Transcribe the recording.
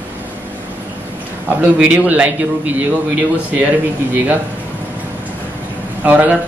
आप लोग वीडियो को लाइक ज़रूर कीजिएगा, वीडियो को शेयर भी कीजिएगा। और अगर